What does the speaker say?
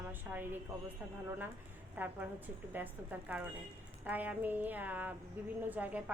আমার শারীরিক অবস্থা ভালো না, তারপর হচ্ছে একটু ব্যস্ততার কারণে। তাই আমি বিভিন্ন জায়গায়।